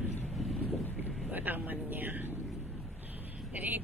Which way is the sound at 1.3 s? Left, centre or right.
Right.